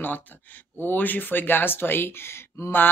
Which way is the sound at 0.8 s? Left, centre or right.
Left.